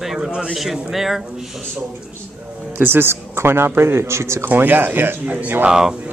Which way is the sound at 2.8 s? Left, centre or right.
Right.